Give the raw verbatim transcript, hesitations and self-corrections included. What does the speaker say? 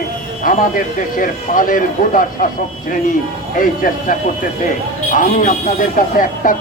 আমাদের দেশের পালের গোদা শাসক শ্রেণী এই চেষ্টা করতেছে। আমি আপনাদের কাছে একটা।